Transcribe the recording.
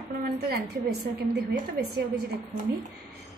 ଆପଣମାନେ ତ ଜାଣିଥିବେ ବେସର କେମିତି ହୁଏ, ତ ବେଶୀ ଆଉ କିଛି ଦେଖାଉନି।